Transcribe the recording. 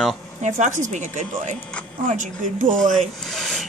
Yeah, Foxy's being a good boy. Aren't you good boy?